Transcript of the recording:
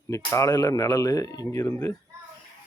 இன்னைக்கு காலையில் நிழல் இங்கிருந்து.